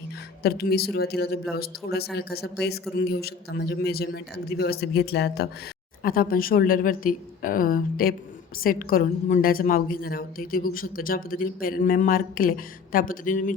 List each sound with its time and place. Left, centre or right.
0.4 s a woman's voice: left